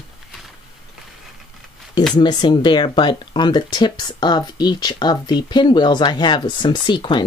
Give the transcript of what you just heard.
is missing there, but on the tips of each of the pinwheels I have some sequin.